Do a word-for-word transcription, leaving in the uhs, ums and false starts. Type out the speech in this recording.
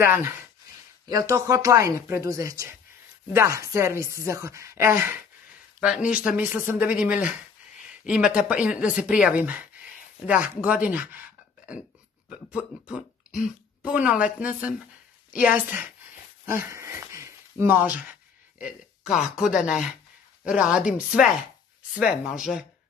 Dan. Jel to hotline preduzeće? Da, servis za... E, pa ništa, mislila sam da vidim jel imate pa, da se prijavim. Da, godina. Pu, pu, punoletna sam. Jeste. Može. Kako da ne? Radim sve. Sve može.